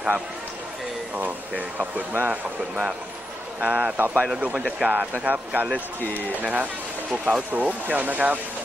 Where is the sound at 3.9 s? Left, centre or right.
Right.